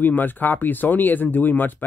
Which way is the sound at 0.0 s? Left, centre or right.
Left.